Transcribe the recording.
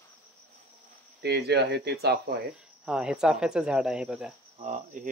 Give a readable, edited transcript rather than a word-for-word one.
ते जे आहे ते चाफा आहे. हा, हे चाफ्याचं झाड आहे बघा. हा, हे.